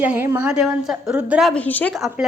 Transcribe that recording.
आहे. महादेवांचा रुद्राभिषेक आपल्या.